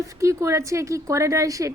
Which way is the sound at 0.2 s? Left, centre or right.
Right.